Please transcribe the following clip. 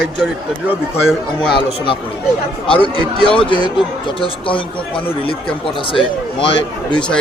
সাহায্যৰ ইত্যাদিৰ বিষয়সমূহ আলোচনা কৰিম। আৰু এতিয়াও যিহেতু যথেষ্ট সংখ্যক মানুহ ৰিলিফ কেম্পত আছে, মই 2-4।